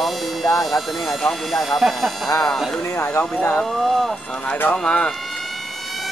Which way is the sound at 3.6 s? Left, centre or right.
Centre.